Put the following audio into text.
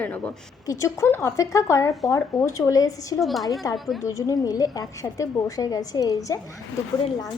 নেবো। কিছুক্ষণ অপেক্ষা করার পর ও চলে এসেছিলো বাড়ি, তারপর দুজনে মিলে একসাথে বসে গেছে এই যে দুপুরের লাঞ্চ।